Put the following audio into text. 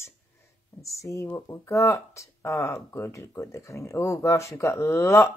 And see what we got. Oh, good, good. They're coming. Oh, gosh, we've got lots.